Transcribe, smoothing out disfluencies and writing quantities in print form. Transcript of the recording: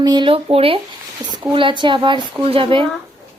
এলো পড়ে, স্কুল আছে, আবার স্কুল যাবে।